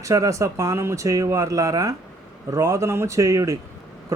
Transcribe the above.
ద్రాక్షరస పానము చేయువార్లారా, రోదనము చేయుడి.